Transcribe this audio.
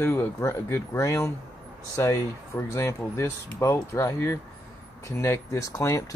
A good ground, say for example this bolt right here, connect this clamp to